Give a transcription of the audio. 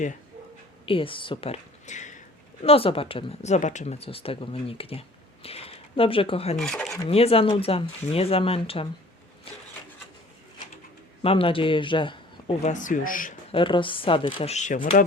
I jest super. No zobaczymy, co z tego wyniknie. Dobrze, kochani, nie zanudzam, nie zamęczam. Mam nadzieję, że u Was już rozsady też się robią.